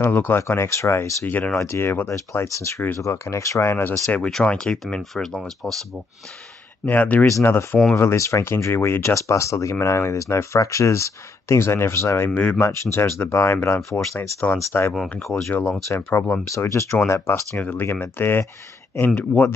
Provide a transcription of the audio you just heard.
Going to look like on X-ray, so you get an idea of what those plates and screws look like on X-ray. And as I said, we try and keep them in for as long as possible. Now, there is another form of a Lisfranc injury where you just bust the ligament only. There's no fractures. Things don't necessarily move much in terms of the bone, but unfortunately it's still unstable and can cause you a long-term problem. So we've just drawn that busting of the ligament there. And what